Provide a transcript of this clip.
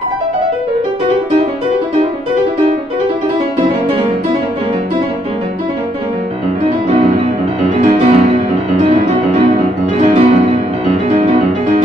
(no speech)